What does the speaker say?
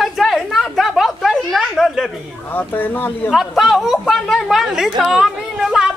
जहिना देबौ तहिना न लेबही। हां तहिना लिअ। आ तहू पर नहि मानली तऽ अमीन।